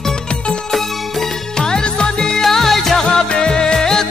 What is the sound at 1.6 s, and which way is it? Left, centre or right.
Music, centre.